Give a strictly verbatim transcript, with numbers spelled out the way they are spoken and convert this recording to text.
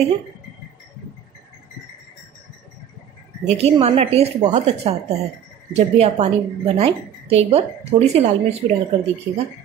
हैं। यकीन मानना टेस्ट बहुत अच्छा आता है। जब भी आप पानी बनाएं तो एक बार थोड़ी सी लाल मिर्च भी डालकर देखिएगा।